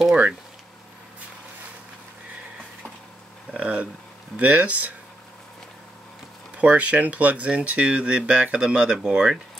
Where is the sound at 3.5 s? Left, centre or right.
Right.